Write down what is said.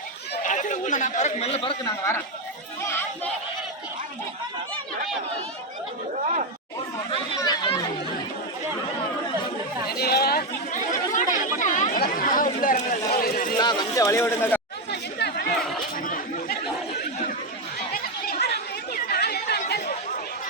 பறக்கு, மெல்ல பறக்கு, நாங்க வரோம். கொஞ்சம் வழி விடுங்க.